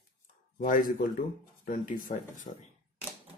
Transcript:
Y is equal to 25, sorry.